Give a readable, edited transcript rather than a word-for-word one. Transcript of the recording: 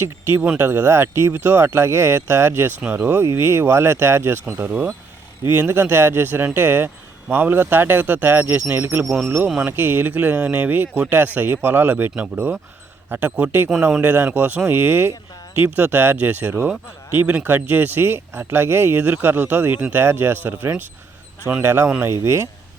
Tube ఉంటుంది కదా, ఆ ట్యూబ్తో అట్లాగే తయారు చేస్తున్నారు. ఇవి వాళ్ళే తయారు చేసుకుంటారు. ఇవి ఎందుకని తయారు చేశారంటే మామూలుగా తాటాకుతో తయారు చేసిన ఎలుకల బోన్లు మనకి ఎలుకలు అనేవి కొట్టేస్తాయి పొలాల్లో పెట్టినప్పుడు. అట్లా కొట్టేయకుండా ఉండేదానికోసం ఈ ట్యూబ్తో తయారు చేశారు. ట్యూబ్ని కట్ చేసి అట్లాగే ఎదురు కర్రలతో వీటిని తయారు చేస్తారు ఫ్రెండ్స్. చూడండి ఎలా ఉన్నాయి ఇవి.